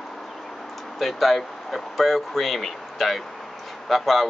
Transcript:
It's very creamy. That's what I.